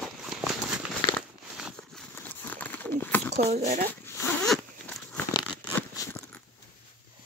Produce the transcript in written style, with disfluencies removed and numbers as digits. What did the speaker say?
Let's close that up.